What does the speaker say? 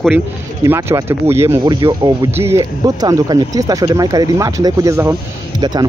Kuri ni match bateguye mu buryo bugiye butandukanye. Tista Shode Michael, match ndayikugezaho gatanu.